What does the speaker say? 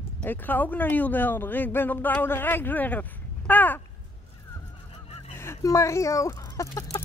Ik ga ook naar Niel de Helder. Ik ben op de Oude Rijkswerf. Ha! Mario.